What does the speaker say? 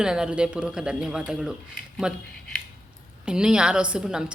ನನ್ನ ಹೃದಯಪೂರ್ವಕ ಧನ್ಯವಾದಗಳು. ಮತ್ತು ಇನ್ನೂ ಯಾರು ಹೊಸಬ್ರು ನಮ್ಮ.